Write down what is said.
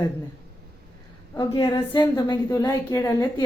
અગિયારસ છે ને, તો મેં કીધું લાઈ કેળા લેતી.